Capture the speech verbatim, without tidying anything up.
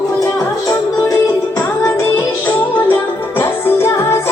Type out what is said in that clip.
সুন্দরী কানে সোনা। নাসিয়া।